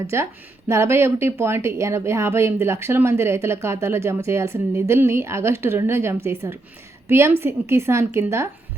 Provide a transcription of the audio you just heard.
మధ్య 41.58 లక్షల మంది రైతుల ఖాతాలో జమ చేయాల్సిన నిధుల్ని ఆగస్టు 2న జమ చేశారు. పిఎం కిసాన్ కింద.